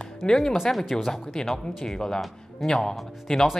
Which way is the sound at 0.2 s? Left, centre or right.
Left.